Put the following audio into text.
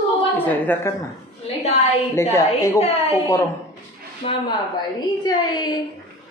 इधर इधर करना। लेके आ एगो वो करो। मामा বাড়ি যাই।